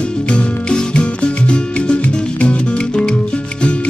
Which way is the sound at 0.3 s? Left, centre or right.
Left.